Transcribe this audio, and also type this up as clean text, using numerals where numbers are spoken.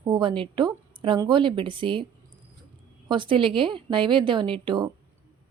ಹೂವನ್ನಿಟ್ಟು ರಂಗೋಲಿ ಬಿಡಿಸಿ ಹೊಸ್ತಿಲಿಗೆ ನೈವೇದ್ಯವನ್ನಿಟ್ಟು.